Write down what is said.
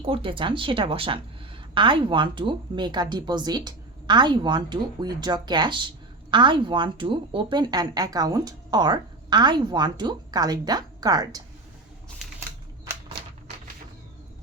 করতে চান সেটা বসান। I want to make a deposit, I want to withdraw cash, I want to open an account or I want to collect the card.